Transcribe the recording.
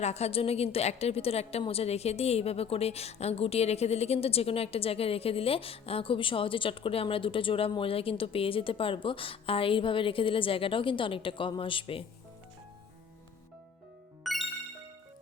রাখার জন্য কিন্তু একটার ভিতর একটা মোজা রেখে দিয়ে এইভাবে করে গুটিয়ে রেখে দিলে কিন্তু যে কোনো একটা জায়গায় রেখে দিলে খুবই সহজে চট করে আমরা দুটো জোড়া মোজা কিন্তু পেয়ে যেতে পারবো। আর এইভাবে রেখে দিলে জায়গাটাও কিন্তু অনেকটা কম আসবে।